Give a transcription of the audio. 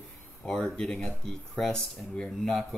are getting at the crest, and we are not